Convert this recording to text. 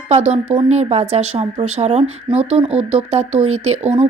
উৎপাদন পণ্যের বাজার সম্প্রসারণ, নতুন উদ্যোক্তা তৈরিতে।